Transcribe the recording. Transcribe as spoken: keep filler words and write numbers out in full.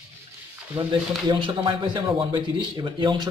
এবার দেখুন এই অংশটা মান পাইছি আমরা ওয়ান বাই তিরিশ। এবার এই অংশ।